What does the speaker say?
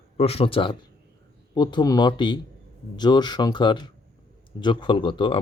প্রশ্ন 4, প্রথম 9টি জোড় সংখ্যার যোগফল কত?